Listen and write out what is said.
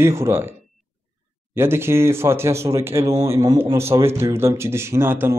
Хьурай. Яда хьи, Фатигьа сура кӀелун им амукьнава совет девирдилай, чидиш гьинай атанва.